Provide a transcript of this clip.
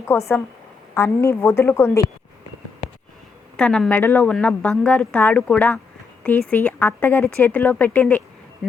కోసం అన్నీ వదులుకుంది. తన మెడలో ఉన్న బంగారు తాడు కూడా తీసి అత్తగారి చేతిలో పెట్టింది.